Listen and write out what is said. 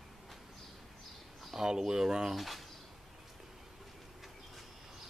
All the way around.